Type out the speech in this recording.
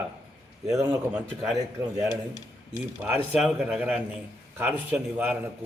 ఏదైనా ఒక మంచి కార్యక్రమం చేయాలని, ఈ పారిశ్రామిక నగరాన్ని కాలుష్య నివారణకు.